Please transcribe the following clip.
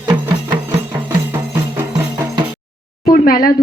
মেলা।